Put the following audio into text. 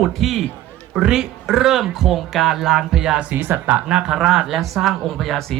ที่ริเริ่มโครงการลานพญาศรีสัตตนาคราช และสร้างองค์พญาศรี